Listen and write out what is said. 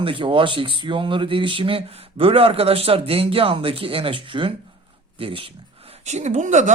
Andaki OH eksi iyonları derişimi bölü arkadaşlar denge andaki NH3'ün derişimi. Şimdi bunda da